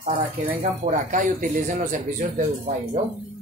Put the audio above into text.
Para que vengan por acá y utilicen los servicios de Dulfay, ¿no?